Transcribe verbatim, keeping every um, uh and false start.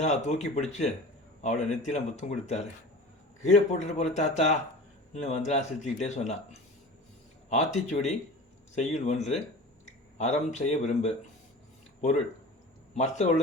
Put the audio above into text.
தூக்கி பிடிச்சி அவளை நெத்தியில் முத்தம் கொடுத்தாரு. கீழே போட்டுட்டு போகிற தாத்தா இன்னும் வந்தனா சிரிச்சுக்கிட்டே சொன்னான். ஆத்திச்சூடி செய்யுள் ஒன்று, அறம் செய்ய விரும்பு. பொருள்: மற்றவர்கள்.